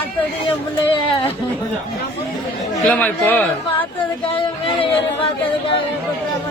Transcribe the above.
பார்த்தது என் பிள்ளைய. இல்லம்மா, இப்போ பார்த்ததுக்காக, மேலே ஏறி பார்த்ததுக்காக.